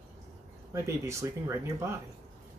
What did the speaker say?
My baby's sleeping right nearby.